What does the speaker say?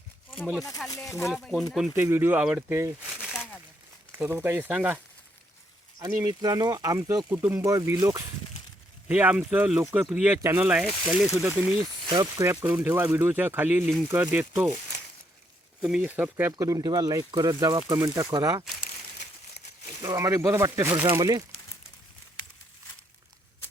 तुम्हाला कोणकोणते व्हिडिओ आवडते ते सांगा जरा. सर्व काही सांगा. आणि मित्रांनो, आमचं कुटुंब विलोक्स हे आमचं लोकप्रिय चॅनल आहे, त्यालासुद्धा तुम्ही सबस्क्राईब करून ठेवा. व्हिडिओच्या खाली लिंक देतो, तुम्ही सबस्क्राईब करून ठेवा, लाईक करत जावा, कमेंट करा, तर आम्हाला बरं वाटते थोडंसं आम्हाला.